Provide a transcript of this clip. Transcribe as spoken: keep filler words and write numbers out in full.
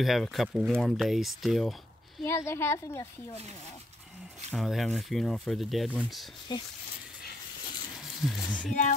We have a couple warm days still. Yeah, they're having a funeral. Oh, they're having a funeral for the dead ones. See that?